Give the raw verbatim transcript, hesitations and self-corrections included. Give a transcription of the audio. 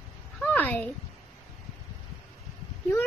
Hi. You're